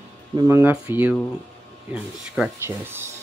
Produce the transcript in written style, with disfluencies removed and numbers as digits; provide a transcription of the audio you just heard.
May mga few yan, scratches.